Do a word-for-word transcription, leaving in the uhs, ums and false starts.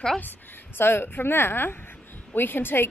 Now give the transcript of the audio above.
Cross. So from there, we can take